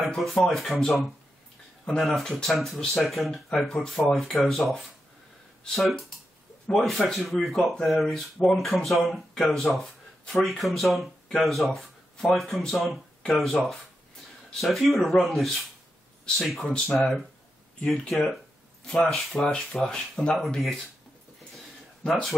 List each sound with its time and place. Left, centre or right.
0.0 s speech: centre
1.9 s speech: centre
19.3 s speech: centre
21.5 s a sound: centre